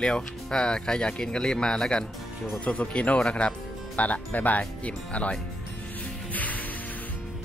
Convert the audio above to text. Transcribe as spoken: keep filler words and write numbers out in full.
เร็ว ถ้าใครอยากกินก็รีบมาแล้วกัน อยู่ซูซูกิโน่นะครับ ไปละ บ๊ายบาย อิ่ม อร่อย